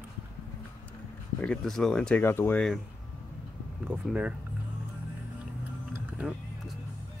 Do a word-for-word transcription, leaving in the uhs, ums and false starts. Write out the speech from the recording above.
I get this little intake out the way and go from there. Yep.